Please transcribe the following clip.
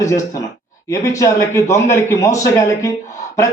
చేస్తున్నాడు. వ్యభిచారులకి, దొంగలకి, మోసగాళ్ళకి, ప్రతి